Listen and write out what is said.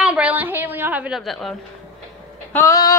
Braylon, I hate when y'all have it up that loud. Oh!